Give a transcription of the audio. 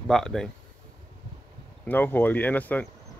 Back then. Now Holy Innocent.